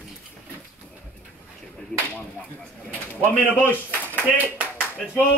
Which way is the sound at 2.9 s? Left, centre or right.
Left.